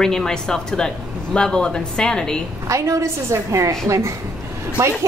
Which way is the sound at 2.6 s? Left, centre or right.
Right.